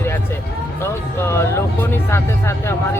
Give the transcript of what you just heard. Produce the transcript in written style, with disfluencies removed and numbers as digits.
રહ્યા છે. તો લોકોની સાથે સાથે અમારી